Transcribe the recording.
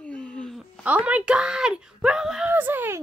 Oh my god! We're losing!